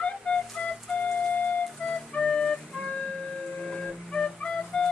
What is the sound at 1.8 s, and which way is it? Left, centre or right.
Music, left.